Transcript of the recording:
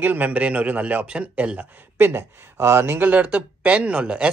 Membrane ഒരു നല്ല option അല്ല. പിന്നെ നിങ്ങളുടെ അടുത്ത് പെന്നുണ്ട്.